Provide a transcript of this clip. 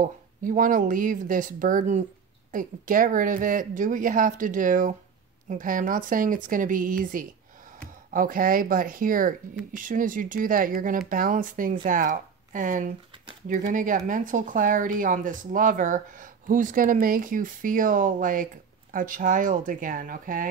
You want to leave this burden, get rid of it, do what you have to do. Okay, I'm not saying it's going to be easy. Okay, but here, as soon as you do that, you're going to balance things out. And you're going to get mental clarity on this lover who's going to make you feel like a child again, okay?